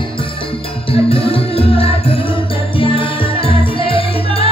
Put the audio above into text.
Aduh, aduh, ternyata.